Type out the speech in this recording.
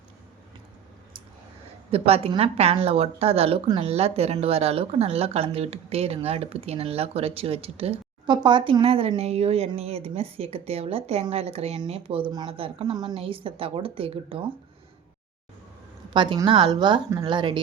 இது பார்த்திங்கன்னா பேனில் ஒட்டாத அளவுக்கு நல்லா திரண்டு வர அளவுக்கு நல்லா கலந்து விட்டுக்கிட்டே இருங்க. அடுப்பு தீயை நல்லா குறைச்சி வச்சுட்டு இப்போ பார்த்திங்கன்னா இதில் நெய்யோ எண்ணெயோ எதுவுமே சேர்க்க தேவையில்ல. தேங்காயில் இருக்கிற எண்ணெயே போதுமானதாக இருக்கும். நம்ம நெய் சேர்த்தா கூட தெகட்டும். பார்த்திங்கன்னா அல்வா நல்லா ரெடி.